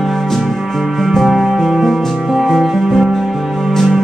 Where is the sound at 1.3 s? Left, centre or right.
Centre.